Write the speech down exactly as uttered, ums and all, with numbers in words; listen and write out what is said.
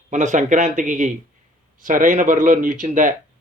మన సంక్రాంతికి సరైన బరిలో నిలిచిందా?